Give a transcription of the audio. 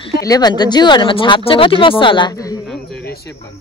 यसले भन्छ जिउहरूमा छाप चाहिँ कति बस्छ होला? नाम चाहिँ रेसेप भन्छ।